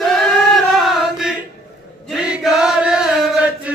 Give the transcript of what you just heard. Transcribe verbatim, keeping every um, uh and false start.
दी जिगर विच।